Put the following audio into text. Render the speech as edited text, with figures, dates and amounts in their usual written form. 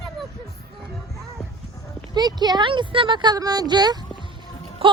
Peki hangisine bakalım önce?